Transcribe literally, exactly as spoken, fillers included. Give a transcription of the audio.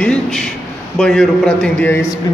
Banheiro para atender a esse primeiro.